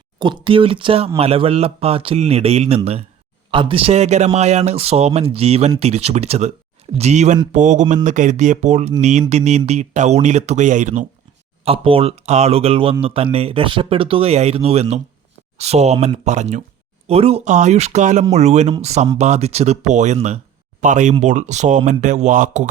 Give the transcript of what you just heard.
കുത്തിയൊലിച്ച മലവെള്ളപ്പാച്ചിലിനിടയിൽ നിന്ന് അതിശയകരമായാണ് സോമൻ ജീവൻ തിരിച്ചുപിടിച്ചത്. ജീവൻ പോകുമെന്ന് കരുതിയപ്പോൾ നീന്തി നീന്തി ടൗണിലെത്തുകയായിരുന്നു. അപ്പോൾ ആളുകൾ വന്ന് തന്നെ രക്ഷപ്പെടുത്തുകയായിരുന്നുവെന്നും സോമൻ പറഞ്ഞു. ഒരു ആയുഷ്കാലം മുഴുവനും സമ്പാദിച്ചത് പോയെന്ന് പറയുമ്പോൾ സോമന്റെ വാക്കുകൾ.